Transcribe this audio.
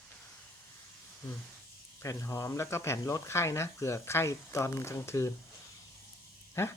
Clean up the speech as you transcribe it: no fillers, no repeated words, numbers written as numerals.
แผ่นหอมแล้วก็แผ่นลดไข้นะเผื่อไข้ตอนกลางคืน นะ